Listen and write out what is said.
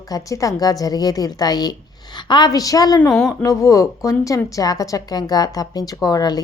ఖచ్చితంగా జరిగే తీరుతాయి. ఆ విషయాలను నువ్వు కొంచెం చాకచక్యంగా తప్పించుకోవాలి.